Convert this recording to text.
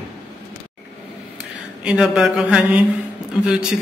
I dobra, kochani, wróciliśmy.